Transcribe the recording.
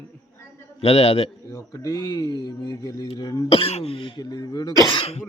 అదే అదే. ఇది ఒకటి, మీకు ఇది రెండు, మీకు ఇది వీడు.